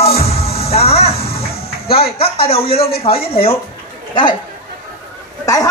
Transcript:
Đó. Rồi, cất ba đồ vô luôn đi khỏi giới thiệu. Rồi. Tại.